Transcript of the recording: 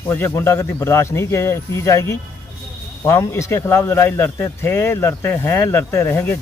और ये गुंडागर्दी बर्दाश्त नहीं की जाएगी। हम इसके खिलाफ लड़ाई लड़ते थे, लड़ते हैं, लड़ते रहेंगे।